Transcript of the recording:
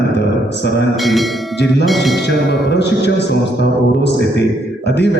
नंतर सरांची जिल्हा शिक्षण व प्रशिक्षण संस्था ओरोस येथे.